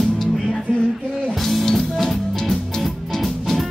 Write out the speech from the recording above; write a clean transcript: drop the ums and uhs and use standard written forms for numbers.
We got to get.